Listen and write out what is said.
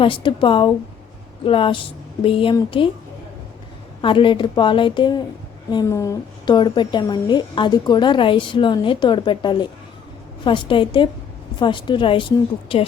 First పావు glass బియ్యంకి అర litre పాలు అయితే మేము తోడు పెట్టామండి. అది కూడా రైస్లోనే తోడు పెట్టాలి. ఫస్ట్ రైస్ని కుక్.